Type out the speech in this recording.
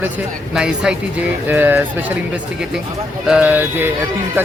করেছে, না এসআইটি যে স্পেশাল ইনভেস্টিগেটিং যে টিমটা।